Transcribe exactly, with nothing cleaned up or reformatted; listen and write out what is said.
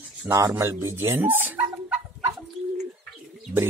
Normal pigeons.